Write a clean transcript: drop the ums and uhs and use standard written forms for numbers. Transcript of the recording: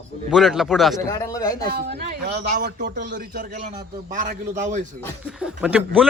बुलेटला पुढं असतो. गाड्यांना बी आहे ना system. त्याला दावा टोटल जर विचार केला ना तर 12 किलो दावा आहे सगळं. पण ते बुलेट.